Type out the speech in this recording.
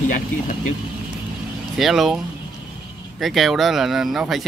Dán kỹ thật chứ. Xé luôn. Cái keo đó là nó phải.